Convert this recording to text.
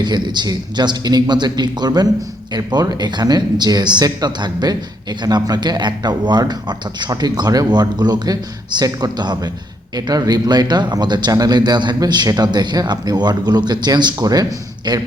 দেখিয়ে দিচ্ছি। Just ইনিগমাতে click করবেন, এরপর এখানে যে সেটটা থাকবে এখানে আপনাকে একটা ওয়ার্ড অর্থাৎ সঠিক ঘরে ওয়ার্ডগুলোকে সেট করতে হবে। এটার রিপ্লাইটা আমাদের চ্যানেলে দেওয়া থাকবে, সেটা দেখে আপনি ওয়ার্ডগুলোকে চেঞ্জ করে এর।